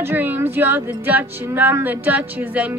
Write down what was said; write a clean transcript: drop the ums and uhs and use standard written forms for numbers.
Dreams, you're the Dutch and I'm the Duchess, and